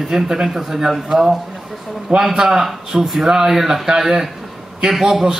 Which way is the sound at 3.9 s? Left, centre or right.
Centre.